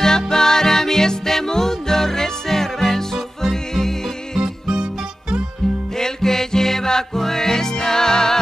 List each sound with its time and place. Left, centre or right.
0.0 s music: centre
5.9 s music: centre